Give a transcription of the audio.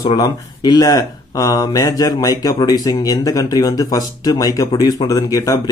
சொல்லலாம். இல்ல மேஜர் மைக்கா ப்ரொடியூசிங் எந்த கண்ட்ரி வந்து ஃபர்ஸ்ட் மைக்கா ப்ரொடியூஸ் பண்றதுன்னு கேட்டா.